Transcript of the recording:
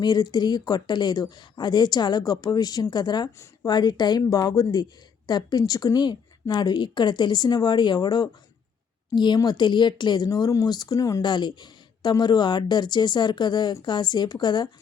మీరు తిరిగి కొట్టలేదు. అదే చాలా గొప్ప విషయం కదరా! వాడి టైమ్ బాగుంది తప్పించుకున్నాడు. ఇక్కడ తెలిసినవాడు ఎవడో ఏమో తెలియట్లేదు. నోరు మూసుకుని ఉండాలి. తమరు ఆర్డర్ చేశారు కాసేపు కదా.